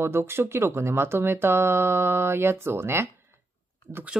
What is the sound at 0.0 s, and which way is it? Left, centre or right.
Speech, right.